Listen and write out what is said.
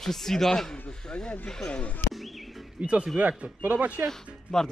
Przez Sida. I co, Sidu, jak to? Podoba ci się? Bardzo.